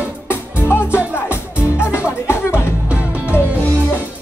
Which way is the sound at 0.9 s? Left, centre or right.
Right.